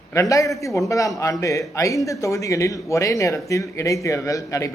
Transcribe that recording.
2009ஆம் ஆண்டு 5 தொகுதிகளில் ஒரே நேரத்தில் இடைத்தேர்தல் நடைபெற்றது.